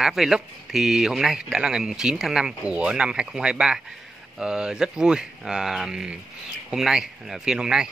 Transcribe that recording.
Vlog thì hôm nay đã là ngày 9 tháng 5 của năm 2023. Rất vui, hôm nay là phiên hôm nay.